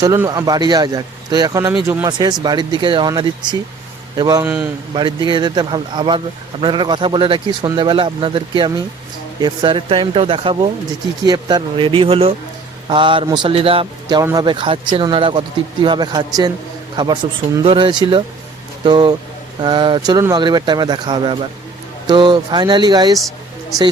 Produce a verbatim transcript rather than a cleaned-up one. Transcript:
চলুন বাড়ি যাওয়া যাক। তো এখন আমি জুম্মা শেষ বাড়ির দিকে রওনা দিচ্ছি এবং বাড়ির দিকে যেতে যেতে ভাব আবার আপনাদের একটা কথা বলে রাখি, সন্ধ্যাবেলা আপনাদেরকে আমি ইফতারের টাইমটাও দেখাবো যে কী কী ইফতার রেডি হলো আর মুসল্লিরা কেমনভাবে খাচ্ছেন, ওনারা কত তৃপ্তিভাবে খাচ্ছেন, খাবার খুব সুন্দর হয়েছিল। তো চলুন মাগরিবের টাইমে দেখা হবে আবার। তো ফাইনালি গাইস সেই।